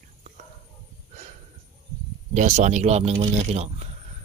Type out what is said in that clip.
เดี๋ยวสอนอีกรอบหนึ่งมึงนะพี่น้อง